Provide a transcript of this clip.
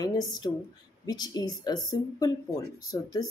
-2, which is a simple pole. So this